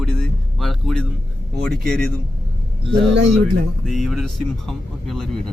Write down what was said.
കൂടിയത്, വഴക്ക് കൂടിയതും ഓടിക്കേറിയതും എല്ലാം ഈ വീട്ടിലാണ്. ദേ ഇവിടെ ഒരു സിംഹം ഒക്കെ ഉള്ള ഒരു വീടാണ്.